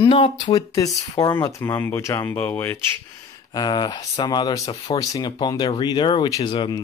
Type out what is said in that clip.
Not with this format mumbo jumbo, which some others are forcing upon their reader, which is a